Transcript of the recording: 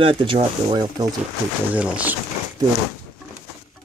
Not to drop the oil filter because it'll spill.